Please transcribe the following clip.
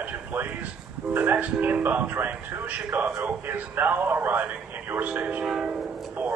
Attention, please. The next inbound train to Chicago is now arriving in your station. For